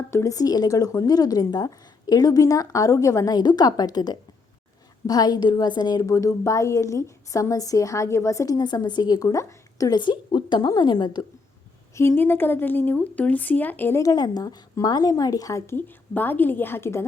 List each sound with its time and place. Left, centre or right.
0.1 s a woman's voice: left
0.3 s a woman's voice: left
6.1 s a woman's voice: left
8.5 s a woman's voice: left
9.9 s a woman's voice: left
10.7 s a woman's voice: left
11.9 s speech: left
14.0 s a woman's voice: left